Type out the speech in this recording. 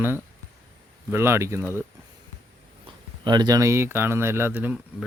വെള്ളം അടിക്കുന്നത്. വെള്ളം അടിച്ചാണ് ഈ കാണുന്ന എല്ലാത്തിനും.